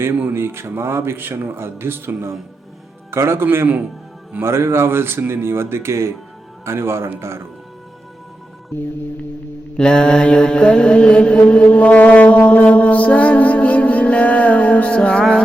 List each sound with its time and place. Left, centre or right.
0.3 s a man's voice: right
9.7 s mantra: centre